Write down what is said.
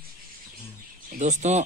दोस्तों।